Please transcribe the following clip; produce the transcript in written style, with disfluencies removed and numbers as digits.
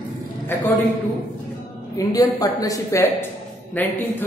According to Indian Partnership Act 19.